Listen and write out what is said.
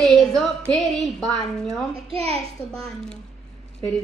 Preso per il bagno. E che è sto bagno? Per il